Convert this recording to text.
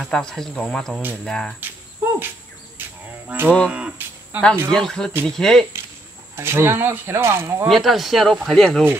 Tak sai tong ma tong la. O, tam biyang khla tini khe. Yang no selo ang nogo. Miya tam siya ro phali ano.